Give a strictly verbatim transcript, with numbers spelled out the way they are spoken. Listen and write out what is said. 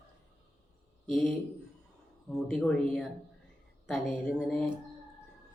ഈ മുടി കൊഴിയുക, തലയിലിങ്ങനെ.